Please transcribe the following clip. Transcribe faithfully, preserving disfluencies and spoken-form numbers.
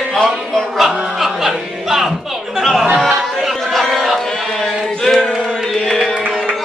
Uncle Ronnie. Oh, no. Happy birthday to you.